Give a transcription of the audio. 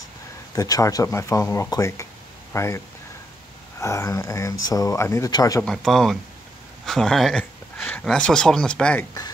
to charge up my phone real quick, right? And so I need to charge up my phone, all right? And that's what's holding us back.